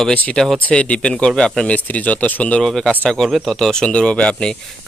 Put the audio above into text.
তবে সেটা হচ্ছে ডিপেন্ড করবে আপনার মিস্ত্রি যত সুন্দরভাবে কাজটা করবে তত সুন্দরভাবে আপনি।